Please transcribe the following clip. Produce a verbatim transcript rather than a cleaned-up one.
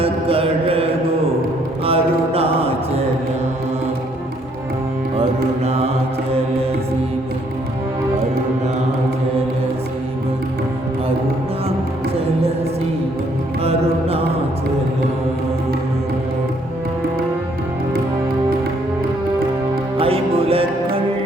கழகோ அருணாச்சலா. அருணாச்சல சிவ அருணாச்சல சிவ அருணாச்சல சிவ அருணாச்சலா. ஐம்புலன்கள்.